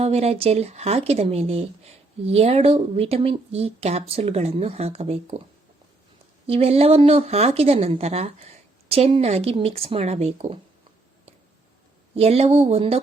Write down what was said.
Aloe vera gel ಹಾಕಿದ ಮೇಲೆ 2 vitamin E ಕ್ಯಾಪ್ಸುಲ್ಗಳನ್ನು ಹಾಕಬೇಕು. ಇವೆಲ್ಲವನ್ನು ಹಾಕಿದ ನಂತರ ಚೆನ್ನಾಗಿ ಮಿಕ್ಸ್ ಮಾಡಬೇಕು. ಎಲ್ಲವೂ.